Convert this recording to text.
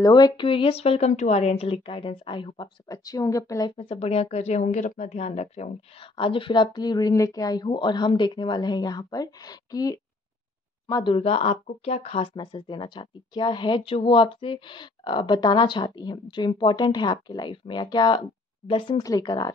Hello Aquarius, welcome to our angelic guidance. I hope आप सब अच्छे होंगे, अपने लाइफ में सब बढ़िया कर रहे होंगे और अपना ध्यान रख रहे होंगे। आज फिर आपके लिए रीडिंग लेके आई हूँ और हम देखने वाले हैं यहाँ पर कि माँ दुर्गा आपको क्या खास मैसेज देना चाहती, क्या है जो वो आपसे बताना चाहती हैं, जो इम्पोर्टेंट है आपके लाइफ में, या क्या ब्लेसिंग्स लेकर आ।